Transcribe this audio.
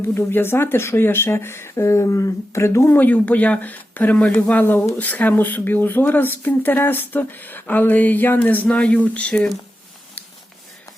Буду в'язати, що я ще придумаю, бо я перемалювала схему собі узора з Пінтересту, але я не знаю, чи.